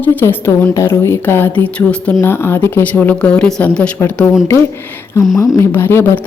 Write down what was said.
పూజ చేస్తూ ఉంటారు. ఇక అది చూస్తున్న ఆదికేశవులు గౌరీ సంతోషపడుతూ ఉంటే, అమ్మ మీ భార్య భర్త.